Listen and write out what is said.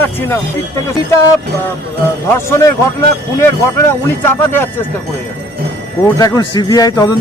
পারছি না। থেকে সেটা ধর্ষণের ঘটনা, খুনের ঘটনা উনি চাপা দেওয়ার চেষ্টা করে গেছেন। কোর্ট এখন সিবিআই তদন্ত।